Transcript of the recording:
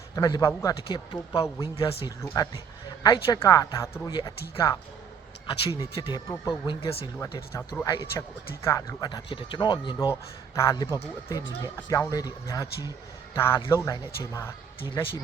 ဒါပေမဲ့လီဗာပူးကတကယ် proper wingers တွေလိုအပ်တယ်အဲ့ချက်ကဒါသူတို့ရဲ့အဓိကအခြေအနေဖြစ်တယ်။ Proper wingers တွေလိုအပ်တဲ့ကြောင့်သူတို့အဲ့အချက်ကိုအဓိကလိုအပ်တာဖြစ်တယ်ကျွန်တော်အမြင်တော့ဒါလီဗာပူးအသင်းအနေနဲ့အပြောင်းလဲတွေအများကြီးဒါလုပ်နိုင်တဲ့အချိန်မှာဒီလက်ရှိ